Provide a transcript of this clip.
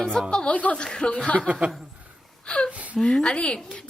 섞어 먹어서 그런가? 아니.